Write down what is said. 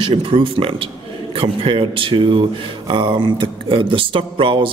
Improvement compared to the stock browser.